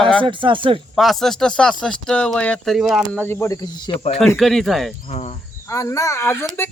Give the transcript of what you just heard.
65 66. 65 66 वयात तरी अण्णाची बडी कशी शेप आहे. खणखणीत आहे. हा. अण्णा अजून बी.